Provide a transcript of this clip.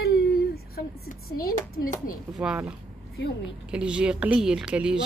6 سنين، 8 سنين. Voilà. فيهم وين. كان يجي قليل، كان.